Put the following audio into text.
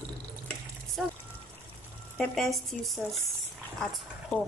So pepper stew sauce at home.